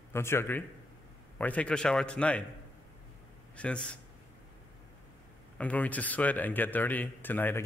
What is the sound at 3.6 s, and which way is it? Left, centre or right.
Speech, centre.